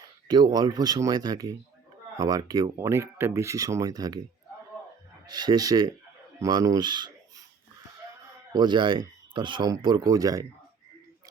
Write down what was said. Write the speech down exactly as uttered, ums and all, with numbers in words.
কেউ অল্প সময় থাকে, আবার কেউ অনেকটা বেশি সময় থাকে। শেষে মানুষ ও যায়, তার সম্পর্কও যায়।